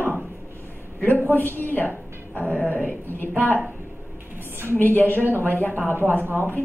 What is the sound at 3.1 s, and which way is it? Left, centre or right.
Speech, left.